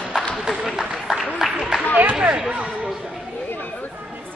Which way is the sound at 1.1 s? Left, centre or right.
Centre.